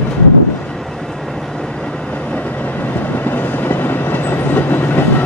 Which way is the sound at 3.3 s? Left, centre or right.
Left.